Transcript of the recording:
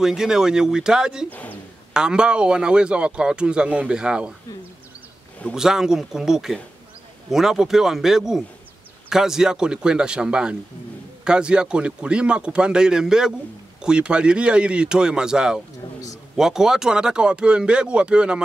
Wengine wenye uhitaji ambao wanaweza wakawatunza ng'ombe hawa. Ndugu zangu, mkumbuke, unapopewa mbegu, kazi yako ni kwenda shambani. Kazi yako ni kulima, kupanda ile mbegu, kuipalilia ili itoe mazao. Wako watu wanataka wapewe mbegu, wapewe na